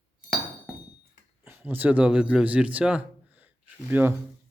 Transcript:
Оце дали для взірця, щоб я.